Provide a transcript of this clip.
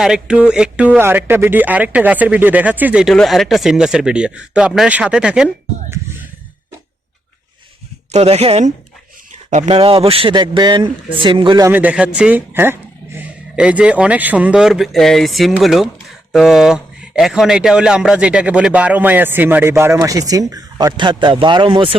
আরেকটু আরেকটা ভিডিও, আরেকটা গাছের ভিডিও দেখাচ্ছি, যেটা হলো আরেকটা সিম গাছের ভিডিও। তো আপনারা সাথে থাকেন। তো দেখেন, আপনারা অবশ্যই দেখবেন সিমগুলো আমি দেখাচ্ছি। হ্যাঁ, এই যে অনেক সুন্দর এই সিমগুলো। তো এখন এটা হলো আমরা যেটাকে বলি 12 মায়া সিম, আর এই 12 মাসি সিম, অর্থাৎ 12 মৌসুম।